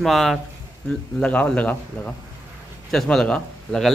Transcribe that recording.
लगाओ लगाओ लगाओ, चश्मा लगाओ, लगा।